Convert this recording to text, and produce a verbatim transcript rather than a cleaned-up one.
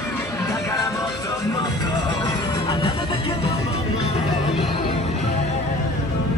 だからもっともっとあなただけのもの。